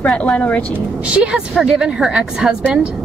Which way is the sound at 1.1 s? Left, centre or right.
Centre.